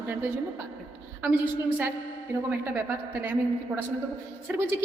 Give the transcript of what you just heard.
স্টুডেন্টদের জন্য পারফেক্ট। আমি জিজ্ঞেস করলাম, স্যার এরকম একটা ব্যাপার, তাহলে আমি কি পড়াশোনা করবো? স্যার বলছে।